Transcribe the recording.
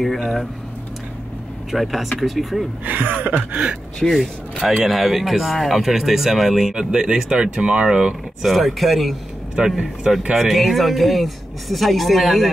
Here, drive past the Krispy Kreme. Cheers. I can't have it because I'm trying to stay semi-lean. But they start tomorrow, so start cutting. Start cutting. It's gains on gains. This is how you stay lean.